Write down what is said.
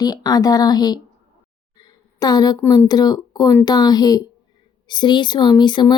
आधार आहे. तारक मंत्र कोणता आहे? श्री स्वामी समर्थ.